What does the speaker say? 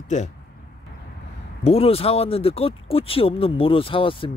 때 모를 사왔는데 꽃이 없는 모를 사왔습니다.